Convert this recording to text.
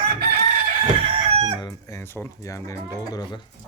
Bunların en son yemlerini dolduralı.